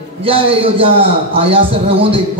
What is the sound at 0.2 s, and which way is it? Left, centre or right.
A man's voice, centre.